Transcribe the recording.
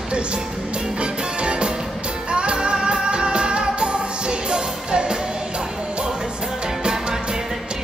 I wanna see your face. Morning sun, I got my energy.